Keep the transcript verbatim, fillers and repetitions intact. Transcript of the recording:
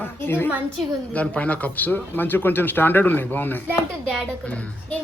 ఇది మంచిగా ఉంది. దానిపైన కప్స్ మంచి కొంచెం స్టాండర్డ్ ఉన్నాయి, బాగున్నాయి. ఇలాంటి డాడ్ ఒకటి.